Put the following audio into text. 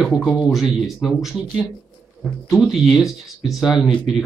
У кого уже есть наушники, тут есть специальный переход.